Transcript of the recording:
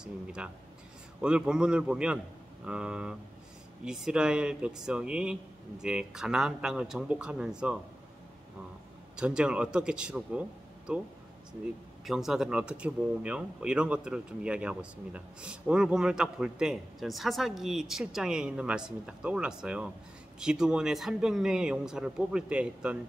말씀입니다. 오늘 본문을 보면 이스라엘 백성이 이제 가나안 땅을 정복하면서 전쟁을 어떻게 치르고 또 병사들은 어떻게 모으며 뭐 이런 것들을 좀 이야기하고 있습니다. 오늘 본문을 딱 볼 때 전 사사기 7장에 있는 말씀이 딱 떠올랐어요. 기드온의 300명의 용사를 뽑을 때 했던